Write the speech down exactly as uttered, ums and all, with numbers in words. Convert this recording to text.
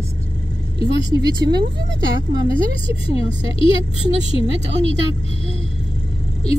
I właśnie, wiecie, my mówimy tak, mamy, zaraz ci przyniosę. I jak przynosimy, to oni tak. I